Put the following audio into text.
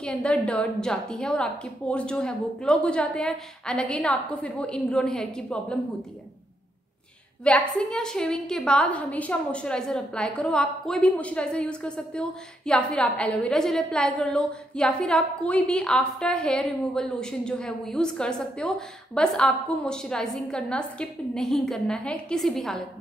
के अंदर डर्ट जाती है और आपके पोर्स जो है वो क्लॉग हो जाते हैं एंड अगेन आपको फिर वो इनग्रोन हेयर की प्रॉब्लम होती है। वैक्सिंग या शेविंग के बाद हमेशा मॉइस्चराइजर अप्लाई करो। आप कोई भी मॉइस्चराइजर यूज़ कर सकते हो, या फिर आप aloe vera gel apply कर लो, या फिर आप कोई भी after hair removal lotion जो है वो यूज़ कर सकते हो। बस आपको मॉइस्चराइजिंग करना स्किप नहीं करना है किसी भी हालत में।